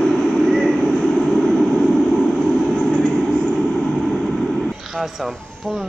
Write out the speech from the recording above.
Grâce à un pont.